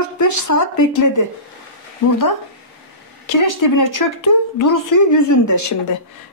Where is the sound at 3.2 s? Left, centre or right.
Left.